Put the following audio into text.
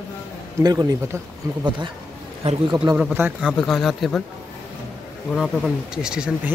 मेरे को नहीं पता, उनको पता है। हर कोई को अपना अपना पता है कहाँ पे कहाँ जाते हैं अपन। और वहाँ पे अपन स्टेशन पे हैं।